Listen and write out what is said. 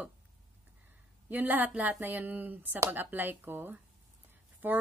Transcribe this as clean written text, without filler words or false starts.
Yun lahat-lahat na yun sa pag-apply ko. 4